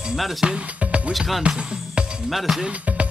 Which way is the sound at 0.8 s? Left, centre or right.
Right.